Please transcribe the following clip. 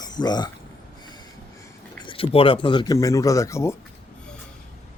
আমরা একটু পরে আপনাদেরকে মেনুটা দেখাবো।